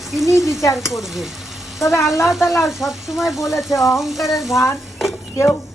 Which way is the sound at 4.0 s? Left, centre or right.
Centre.